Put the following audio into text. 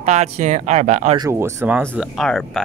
8225，死亡是200。